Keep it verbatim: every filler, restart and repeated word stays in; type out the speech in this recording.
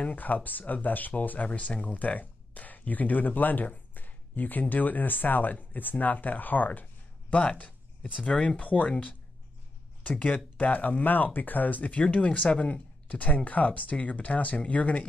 Cups of vegetables every single day. You can do it in a blender. You can do it in a salad. It's not that hard. But it's very important to get that amount because if you're doing seven to ten cups to get your potassium, you're gonna